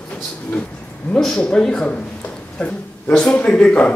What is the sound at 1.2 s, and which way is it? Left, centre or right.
Speech, centre.